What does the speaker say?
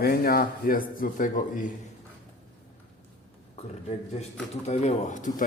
Jest do tego i kurde, gdzieś to tutaj było. Tutaj.